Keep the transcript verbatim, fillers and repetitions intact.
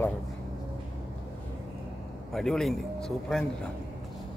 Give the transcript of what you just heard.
അടിപൊളിയുണ്ട്, സൂപ്പറായിട്ട്.